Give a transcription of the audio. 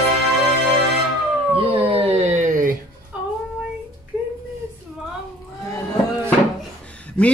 Yay! Oh my goodness, Mama. Me.